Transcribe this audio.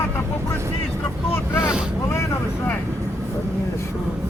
Та попросіть, штрафну треба, хвилина лишається. Та ні, що.